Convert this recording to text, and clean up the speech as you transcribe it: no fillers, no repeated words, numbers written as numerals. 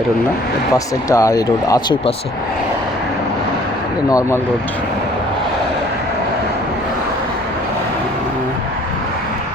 Road না, এর পাশে একটা হাই রোড আছে, ওই পাশে নর্মাল রোড।